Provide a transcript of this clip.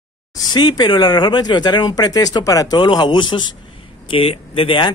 Sí, pero la reforma tributaria era un pretexto para todos los abusos que desde antes.